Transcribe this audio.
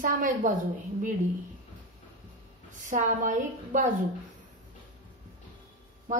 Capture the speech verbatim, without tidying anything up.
सामायिक बाजू आहे बी डी, सामायिक बाजू. मग.